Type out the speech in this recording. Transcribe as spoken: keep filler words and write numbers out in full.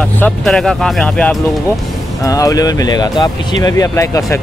सब तरह का काम यहाँ पे आप लोगों को अवेलेबल मिलेगा। तो आप किसी में भी अप्लाई कर सकते।